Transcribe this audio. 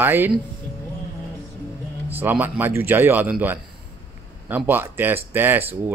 Lain. Selamat maju jaya tuan-tuan. Nampak test.